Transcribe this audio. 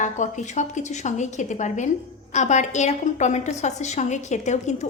Coffee সব কিছুর সঙ্গেই খেতে পারবেন। আবার এরকম টমেটো সসের সঙ্গে খেতেও কিন্তু